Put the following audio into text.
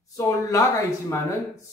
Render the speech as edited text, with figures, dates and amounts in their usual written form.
솔라가 있지만은.